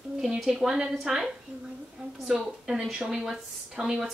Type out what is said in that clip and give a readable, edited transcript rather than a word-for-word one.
Can you take one at a time? So, and then tell me what's